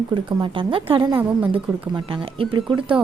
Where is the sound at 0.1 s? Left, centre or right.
Centre.